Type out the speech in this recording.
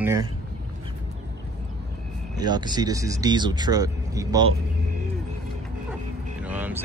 There. Y'all can see this is diesel truck he bought. You know what I'm saying?